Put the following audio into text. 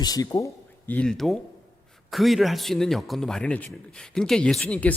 주시고 일도 그 일을 할 수 있는 여건도 마련해 주는 거예요. 그러니까 예수님께서.